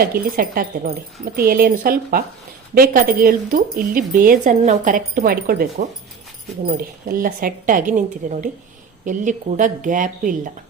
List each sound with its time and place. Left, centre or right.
0.0 s speech: right